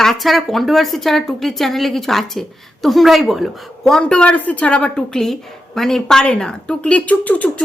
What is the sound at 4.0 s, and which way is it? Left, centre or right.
Speech, left.